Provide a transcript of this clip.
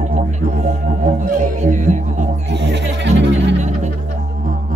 What's he been doing over lockdown?